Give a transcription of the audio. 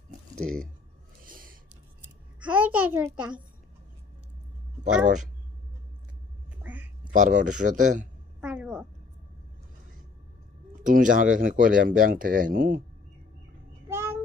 পারবা পারবা ওটা শুটাতে? পারবো। তুমি যে আমাকে এখানে কইলে আমি ব্যাংক থেকে আইনু। ব্যাংক।